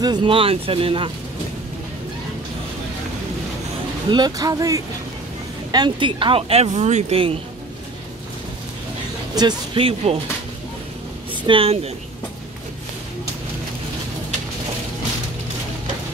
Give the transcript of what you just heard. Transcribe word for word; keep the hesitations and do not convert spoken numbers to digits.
This line, Selena. Look how they empty out everything. Just people standing.